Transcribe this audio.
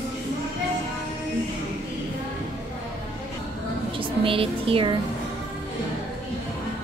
Just made it here.